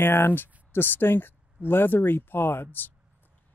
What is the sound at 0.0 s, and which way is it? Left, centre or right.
Speech, left.